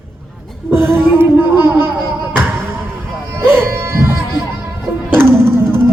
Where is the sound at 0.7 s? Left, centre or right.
Right.